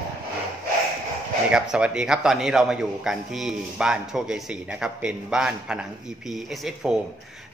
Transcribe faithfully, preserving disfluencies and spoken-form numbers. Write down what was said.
นี่ครับสวัสดีครับตอนนี้เรามาอยู่กันที่บ้านโชคชัยสี่นะครับเป็นบ้านผนัง อี พี เอส เอส Foam.